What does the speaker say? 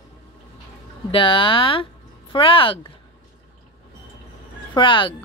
The frog. Frog.